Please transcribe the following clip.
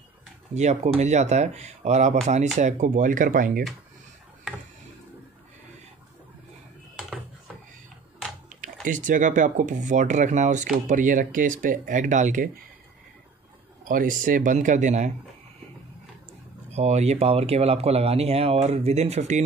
ये आपको मिल जाता है और आप आसानी से एग को बॉईल कर पाएंगे। इस जगह पे आपको वाटर रखना है और उसके ऊपर ये रख के इस पर एग डाल के और इससे बंद कर देना है। और ये पावर केबल आपको लगानी है और विद इन 15।